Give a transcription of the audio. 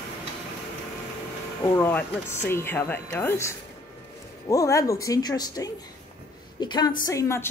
All right, let's see how that goes. Well, that looks interesting. You can't see much.